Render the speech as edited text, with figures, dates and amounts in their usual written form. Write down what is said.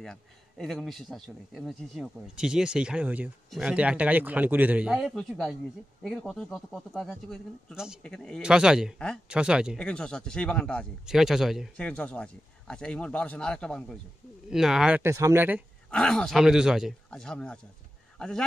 যান। এই দেখুন মিষ্টি চাষ চলে এসেছে, এমনি চিচিও করেছে। চিচিঙে সেইখানে হয়েছে, একটা গাছে খান কুড়িয়ে ধরেছে। হ্যাঁ, প্রচুর গাছ দিয়েছে। এখানে কত কত কত গাছ আছে গো এখানে টোটাল? এখানে 600 আছে। হ্যাঁ, 600 আছে। এখানে 600 আছে, সেই বাগানটা আছে সেখানে 600 আছে। সেখানে 600 আছে। আচ্ছা, এই মোট 1200 না আরেকটা বাগান করেছো? না, আর একটা সামনে, একটা সামনে 200 আছে। আচ্ছা, সামনে আছে। আচ্ছা আচ্ছা।